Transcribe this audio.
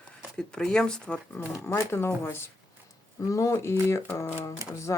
Підприємства, ну, майте на увазі. Ну і.